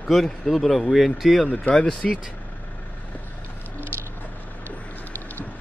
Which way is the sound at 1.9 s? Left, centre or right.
Centre.